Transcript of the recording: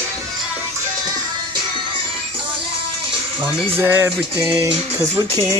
One is everything, 'cause we're king.